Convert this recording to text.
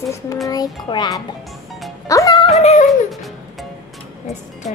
This is my crab. Oh no, no, no. Let's turn.